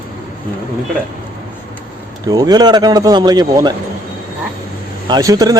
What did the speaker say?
തുണിക്കട. രോഗികൾ കിടക്കുന്നിടത്ത് നമ്മളിങ്ങനെ പോകുന്നത്. ആശുപത്രി.